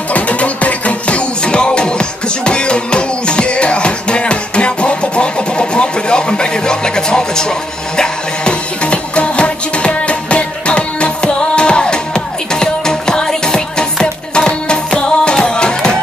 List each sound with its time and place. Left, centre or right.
0.1 s music: left